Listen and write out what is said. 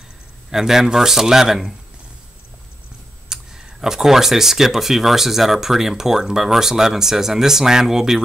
And then verse 11. Of course, they skip a few verses that are pretty important, but verse 11 says, "And this land will be